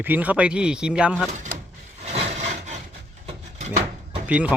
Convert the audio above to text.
พินเข้าไปที่คีมย้ำครับ เนี่ยพินของ